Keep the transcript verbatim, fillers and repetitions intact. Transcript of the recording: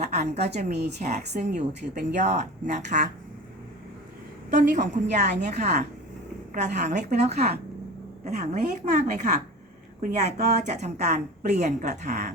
ละอันก็จะมีแฉกซึ่งอยู่ถือเป็นยอดนะคะ ต้นนี้ของคุณยายเนี่ยค่ะ กระถางเล็กไปแล้วค่ะ กระถางเล็กมากเลยค่ะ คุณยายก็จะทำการเปลี่ยนกระถาง